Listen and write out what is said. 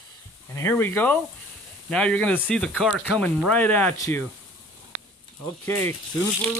And here we go. Now you're going to see the car coming right at you. Okay, as soon as we're